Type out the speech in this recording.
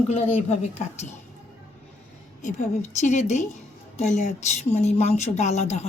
এইভাবে কাটি, এভাবে চিড়ে দিই, তাহলে মানে মাংসটা আলাদা হয়।